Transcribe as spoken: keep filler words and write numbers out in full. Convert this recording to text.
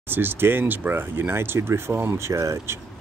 This is Gainsborough United Reformed Church.